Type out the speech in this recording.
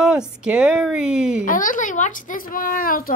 Scary. I literally watched this one when I was